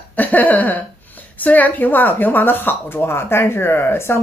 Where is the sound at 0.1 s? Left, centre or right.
Left.